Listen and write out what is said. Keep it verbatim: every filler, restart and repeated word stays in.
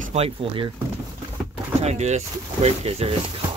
Spiteful here. I'm trying to do this quick because there is